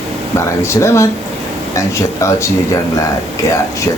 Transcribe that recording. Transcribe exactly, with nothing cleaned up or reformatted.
Maraming salamat and shout out sa inyo dyan lahat. Kaya shout